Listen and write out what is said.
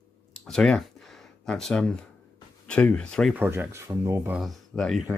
So yeah, that's 2-3 projects from Norba that you can